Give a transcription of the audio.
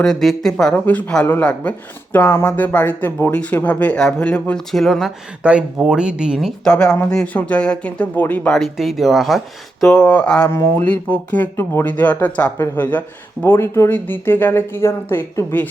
করে দেখতে পারো, বেশ ভালো লাগবে। তো আমাদের বাড়িতে বড়ি সেভাবে অ্যাভেলেবল ছিল না, তাই বড়ি দিইনি। তবে আমাদের এসব জায়গায় কিন্তু বড়ি বাড়িতেই দেওয়া হয়। তো মৌলির পক্ষে একটু বড়ি দেওয়াটা চাপের হয়ে যায়। বড়ি টড়ি দিতে গেলে কি জানো তো, একটু বেশি।